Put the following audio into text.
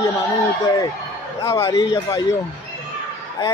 Manute. La varilla falló.